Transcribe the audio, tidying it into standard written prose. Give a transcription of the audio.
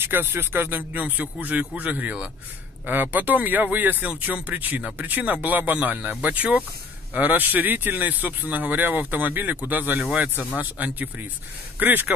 Все с каждым днем все хуже и хуже грела. Потом я выяснил, в чем причина. Причина была банальная. Бачок расширительный, собственно говоря, в автомобиле, куда заливается наш антифриз. Крышка.